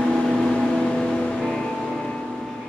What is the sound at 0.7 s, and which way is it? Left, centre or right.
Music, centre.